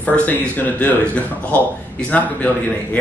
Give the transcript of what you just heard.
First thing he's going to do, he's not going to be able to get any